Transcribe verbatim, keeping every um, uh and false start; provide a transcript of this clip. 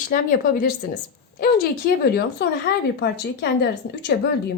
İşlem yapabilirsiniz. Önce ikiye bölüyorum. Sonra her bir parçayı kendi arasında üçe böldüğüm.